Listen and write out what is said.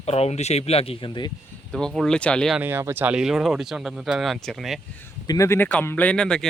Round ഷേപ്പിലാക്കിയിരിക്കുന്നത്. ഇതിപ്പോൾ full ചളിയാണ്. ഞാൻ ഇപ്പോൾ ചളിയിലൂടെ ഓടിച്ചുകൊണ്ടുവന്നിട്ടാണ് കാണിച്ചിരുന്നത്. പിന്നെ ഇതിന്റെ കംപ്ലൈൻറ്റ് എന്തൊക്കെയാണ്?